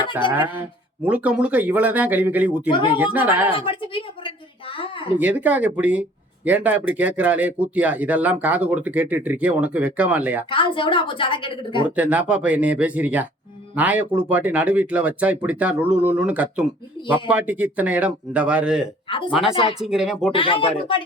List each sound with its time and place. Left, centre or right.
0.3 s speech: centre
2.6 s a woman's voice: left
3.0 s speech: centre
3.5 s a sound: left
5.1 s speech: centre
10.5 s a woman's voice: left
11.9 s speech: centre
19.0 s speech: left
19.3 s speech: centre
20.3 s a woman's voice: left